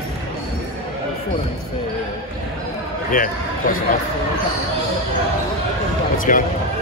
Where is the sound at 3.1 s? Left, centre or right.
Left.